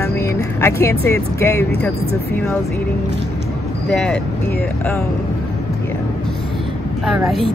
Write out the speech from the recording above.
I mean, I can't say it's gay because it's a female's eating that, yeah. Alrighty.